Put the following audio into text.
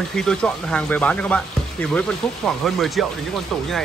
Khi tôi chọn hàng về bán cho các bạn thì với phân khúc khoảng hơn 10 triệu thì những con tủ như này.